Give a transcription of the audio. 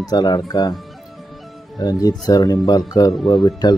लाडका रणजित सर निंबाळकर व विठ्ठल.